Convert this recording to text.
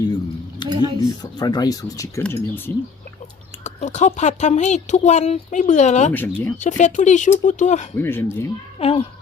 Du fried rice with chicken, j'aime bien aussi. ข้าวผัดทำให้ทุกวันไม่เบื่อเหรอ Oui, mais j'aime bien. Je fais tous les jours pour toi. Oui, mais j'aime bien. เอ้า